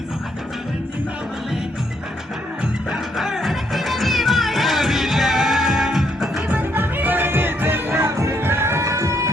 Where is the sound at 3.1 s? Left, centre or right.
Centre.